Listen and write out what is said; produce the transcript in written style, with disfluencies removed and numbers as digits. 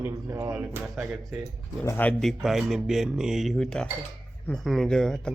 નવા લોકમાં સ્વાગત છે. હાર્દિકભાઈ ને બેન ને એ હુતા છે. મમ્મી જો.